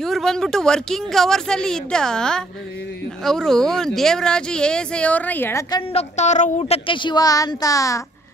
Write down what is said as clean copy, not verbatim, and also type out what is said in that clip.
ಇವ್ರು ಬಂದ್ಬಿಟ್ಟು ವರ್ಕಿಂಗ್ ಅವರ್ಸಲ್ಲಿ ಇದ್ದ ಅವರು ದೇವರಾಜು ASI ಅವ್ರನ್ನ ಎಳ್ಕೊಂಡು ಹೋಗ್ತಾವ್ರ ಊಟಕ್ಕೆ ಶಿವ ಅಂತ.